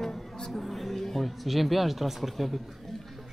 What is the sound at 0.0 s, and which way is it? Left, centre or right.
Music, centre.